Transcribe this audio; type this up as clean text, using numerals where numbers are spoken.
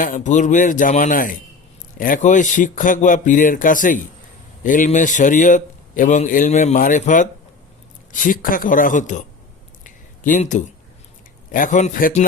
পূর্বের জামানায় একই শিক্ষক বা পীরের কাছেই এলমে শরীয়ত এবং এলমে মারেফত শিক্ষা করা হতো, কিন্তু এখন ফেতনা।